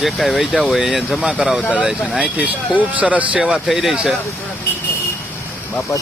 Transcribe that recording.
જે કાંઈ વૈધા હોય અહીંયા જમા કરાવતા જાય છે અને અહીંથી ખૂબ સરસ સેવા થઈ રહી છે. બાપા.